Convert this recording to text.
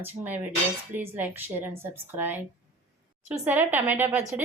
Watching my videos. Please like, share and subscribe. చూసారా, టమాటా పచ్చడి.